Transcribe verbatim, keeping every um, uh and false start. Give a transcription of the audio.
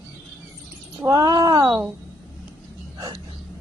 Wow.